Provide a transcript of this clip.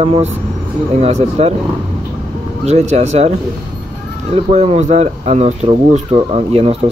Damos en aceptar, rechazar, y le podemos dar a nuestro gusto y a nuestro.